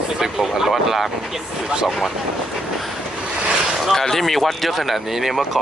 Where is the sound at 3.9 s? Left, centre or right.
Centre.